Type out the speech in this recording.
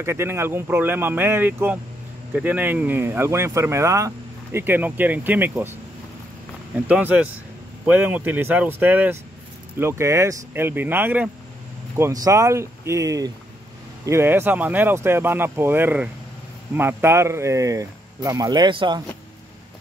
Que tienen algún problema médico, que tienen alguna enfermedad y que no quieren químicos. Entonces pueden utilizar ustedes lo que es el vinagre con sal y de esa manera ustedes van a poder matar la maleza.